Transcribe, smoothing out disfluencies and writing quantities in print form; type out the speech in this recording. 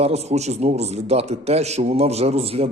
Зараз хоче знову розглядати те, що вона вже розглядала.